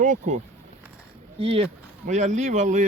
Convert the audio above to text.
Року. І моя ліва.